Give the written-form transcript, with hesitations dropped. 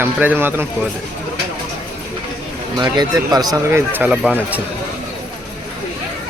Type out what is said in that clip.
Temperature మాత్రం పోదు. నాకైతే పర్సనల్గా ఇది చాలా బాగా నచ్చింది.